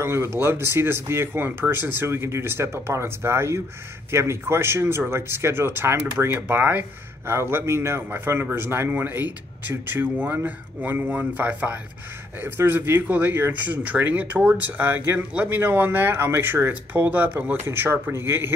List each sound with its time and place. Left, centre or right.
0.0 s speech: right